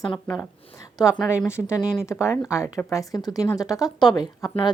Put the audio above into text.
আপনারা। তো আপনারা এই মেশিনটা নিয়ে নিতে পারেন। আর এটার প্রাইস কিন্তু 3000 টাকা। তবে আপনারা